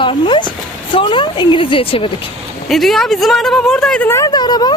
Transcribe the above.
Varmış. Sonra İngilizceye çevirdik. E Rüya, bizim araba buradaydı. Nerede araba?